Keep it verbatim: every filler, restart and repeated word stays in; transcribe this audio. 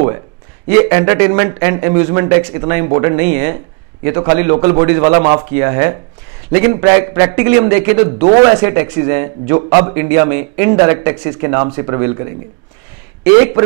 है। ये entertainment and amusement tax इतना इंपॉर्टेंट नहीं है, ये तो खाली लोकल बॉडीज वाला माफ किया है, लेकिन प्रैक्टिकली हम देखें तो दो ऐसे टैक्सेस हैं जो अब इंडिया में इनडायरेक्ट टैक्सेस के नाम से प्रिवेल करेंगे। एक।